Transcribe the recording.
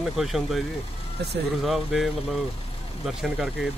خوش ہوندا جی۔ گرو صاحب دے مطلب درشن کر کے۔